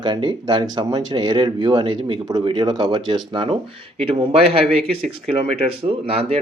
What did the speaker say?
అండి. దానికి సంబంధించిన ఏరియల్ వ్యూ అనేది మీకు ఇప్పుడు వీడియోలో కవర్ చేస్తున్నాను. ఇటు ముంబై హైవేకి 6 కిలోమీటర్స్, నాందేడ్.